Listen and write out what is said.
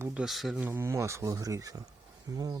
Буде сильно масло грітися. Ну,